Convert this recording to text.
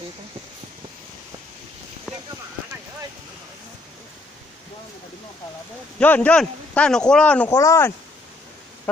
John, John, tah nu kulon, nu kulon.